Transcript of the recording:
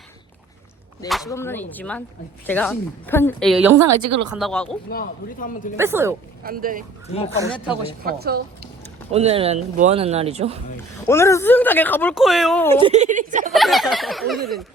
네, 시범단이지만 제가 영상을 찍으러 간다고 하고 뺐어요. 안 돼. 겁내 타고 싶어. 오늘은 뭐 하는 날이죠? 오늘은 수영장에 가볼 거예요. 오늘은.